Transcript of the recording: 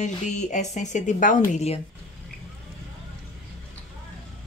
De essência de baunilha.